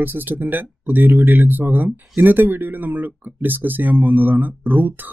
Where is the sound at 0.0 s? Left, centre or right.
Right.